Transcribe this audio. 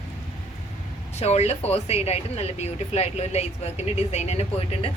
ഷോളിൽ four സൈഡായിട്ടും നല്ല beautiful ആയിട്ടുള്ള ഒരു ലേസ് വർക്കിന്റെ ഡിസൈൻ തന്നെ പോയിട്ടുണ്ട്.